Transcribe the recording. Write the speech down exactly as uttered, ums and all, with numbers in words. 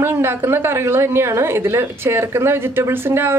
നമ്മൾ ഉണ്ടാക്കുന്ന കറികൾ തന്നെയാണ്. ഇതിൽ ചേർക്കുന്ന വെജിറ്റബിൾസിന്റെ ആ.